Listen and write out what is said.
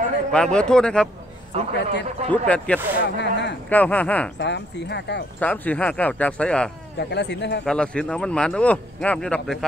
ฝากเบอร์โทรนะครับ 087 087 955 955 3459 3459 จากไสอา จากกาฬสินธุ์นะครับ กาฬสินธุ์ เอามันหมานนะ โอ้ งามอยู่ดอก ได้